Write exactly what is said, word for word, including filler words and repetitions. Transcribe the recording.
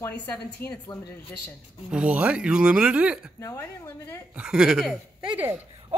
twenty seventeen, it's limited edition. What? You limited it? No, I didn't limit it. They did. They did.